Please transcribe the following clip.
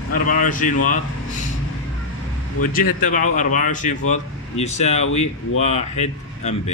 24 واط والجهد تبعه 24 فولت يساوي 1 أمبير.